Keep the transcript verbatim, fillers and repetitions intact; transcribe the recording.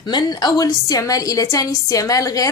من أول استعمال إلى ثاني استعمال غير.